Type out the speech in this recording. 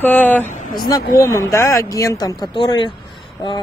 К знакомым, да, агентам, которые